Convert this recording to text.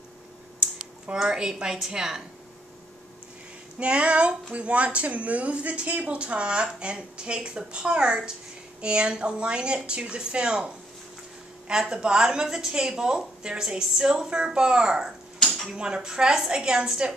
For our 8 by 10. Now we want to move the tabletop and take the part and align it to the film. At the bottom of the table, there's a silver bar. You want to press against it.